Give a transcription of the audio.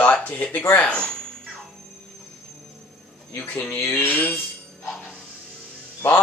To hit the ground. You can use